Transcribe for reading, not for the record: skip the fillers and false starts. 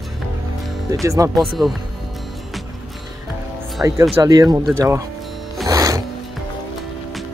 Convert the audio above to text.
It is not possible cycle চালিয়ে এর মধ্যে যাওয়া।